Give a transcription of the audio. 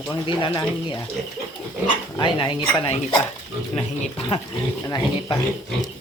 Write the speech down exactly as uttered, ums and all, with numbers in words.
Kung hindi na nahingi ah. Ay, nahingi pa, nahingi pa. Nahingi pa. Nahingi pa.